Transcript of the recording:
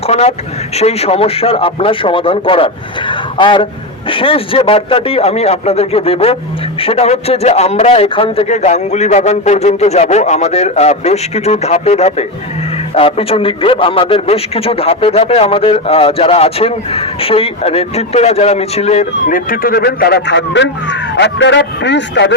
তৎক্ষণাৎ সেই সমস্যার আপনার সমাধান করার। আর শেষ যে বার্তাটি আমি আপনাদেরকে দেব সেটা হচ্ছে যে আমরা এখান থেকে গাঙ্গুলি বাগান পর্যন্ত যাব। আমাদের বেশ কিছু ধাপে ধাপে পিছন দিক দিয়ে আমাদের বেশ কিছু ধাপে ধাপে আমাদের যারা আছেন সেই নেতৃত্বরা, যারা মিছিলের নেতৃত্ব দেবেন তারা থাকবেন। আপনারা প্লিজ তাদের।